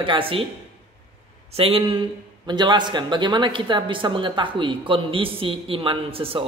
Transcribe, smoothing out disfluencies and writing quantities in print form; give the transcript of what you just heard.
Terkasih, saya ingin menjelaskan bagaimana kita bisa mengetahui kondisi iman seseorang.